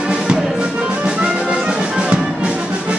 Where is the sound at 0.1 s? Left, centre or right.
Centre.